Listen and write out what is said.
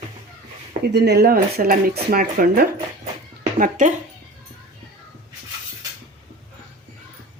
ಇದನ್ನೆಲ್ಲ ಒಂದು ಸಲ ಮಿಕ್ಸ್ ಮಾಡಿಕೊಂಡು ಮತ್ತು.